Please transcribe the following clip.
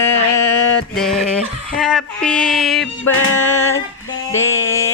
Birthday Happy birthday.